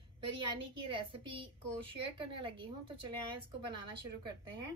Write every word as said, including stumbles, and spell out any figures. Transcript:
बिरयानी की रेसिपी को शेयर करने लगी हूँ। तो चले आए इसको बनाना शुरू करते हैं।